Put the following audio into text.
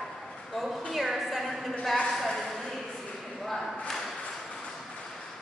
Go here, send him to the back side of the lead so you can run.